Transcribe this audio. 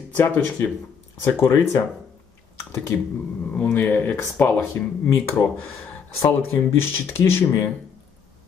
Цяточки, це кориця, такі вони як спалахи мікро, стали такими більш чіткішими.